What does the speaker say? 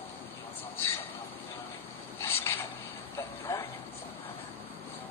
That's got that noise.